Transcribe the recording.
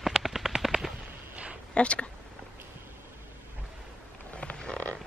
Левчика.